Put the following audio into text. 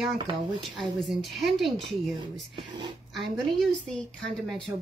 Bianco, which I was intending to use. I'm going to use the Condimento